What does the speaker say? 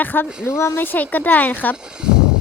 ครับ หรือว่าไม่ใช่ก็ได้นะครับ